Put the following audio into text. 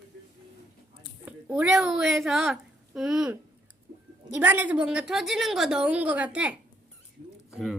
오레오에서 입안에서 뭔가 터지는 거 넣은 것 같아. 그래.